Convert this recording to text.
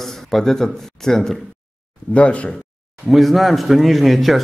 под этот центр. Дальше. Мы знаем, что нижняя часть